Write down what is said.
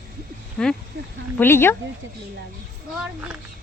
હમ, ભૂલી ગયો? ચટલી લાગે.